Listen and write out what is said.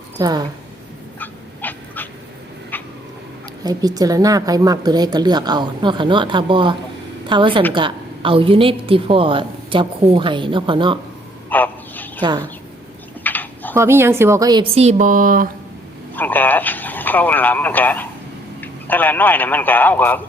จ้า ให้พิจารณา ไผมักตัวใดก็เลือกเอาเนาะค่ะเนาะ ถ้าว่าซั่นก็เอาอยู่ในที่พ่อจับคู่ให้เนาะพ่อเนาะ ครับ จ้า พ่อมีหยังสิบอกกับเอฟซีบ่ มันก็เก่านั่นล่ะ มันก็แต่ละน้อยเนี่ยมันก็เอาก็